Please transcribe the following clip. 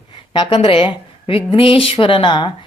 ಯಾಕಂದರೆ ವಿಘ್ನೇಶ್ವರನ.